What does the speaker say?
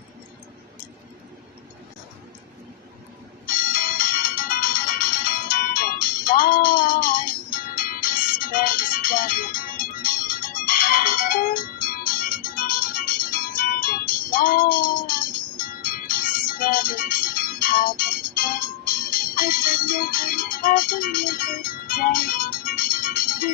The life spread is better. The life spread is have a I don't know how to have in her day.